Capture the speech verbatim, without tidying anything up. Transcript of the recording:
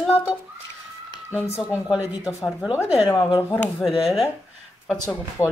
Lato. Non so con quale dito farvelo vedere, ma ve lo farò vedere. Faccio con.